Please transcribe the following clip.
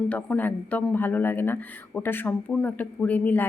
তখন একদম ভালো লাগে না, ওটা সম্পূর্ণ একটা কুড়েমি।